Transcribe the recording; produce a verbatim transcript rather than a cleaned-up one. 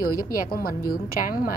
Vừa giúp da của mình dưỡng trắng mà.